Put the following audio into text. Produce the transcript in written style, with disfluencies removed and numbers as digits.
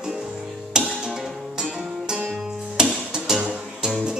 (no speech)